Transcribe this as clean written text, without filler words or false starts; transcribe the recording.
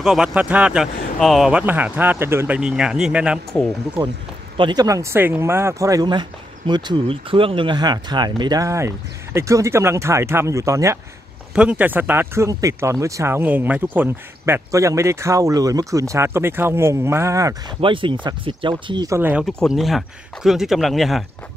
ก็วัดพระธาตุจะ วัดมหาธาตุจะเดินไปมีงานนี่แม่น้ำโขงทุกคน ตอนนี้กำลังเซ็งมากเพราะอะไรรู้ไหมมือถือเครื่องนึงอะหาถ่ายไม่ได้ไอ้เครื่องที่กำลังถ่ายทำอยู่ตอนเนี้ย เพิ่งจะสตาร์ทเครื่องติดตอนเมื่อเช้างงไหมทุกคนแบตก็ยังไม่ได้เข้าเลยเมื่อคืนชาร์จก็ไม่เข้างงมากไหว้สิ่งศักดิ์สิทธิ์เจ้าที่ก็แล้วทุกคนนี่ฮะเครื่องที่กำลังเนี่ยฮะ